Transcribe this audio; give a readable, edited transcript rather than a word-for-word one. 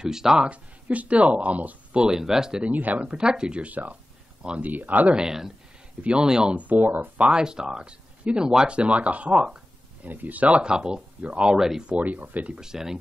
Two stocks, you're still almost fully invested and you haven't protected yourself. On the other hand, if you only own 4 or 5 stocks, you can watch them like a hawk. And if you sell a couple, you're already 40 or 50% in.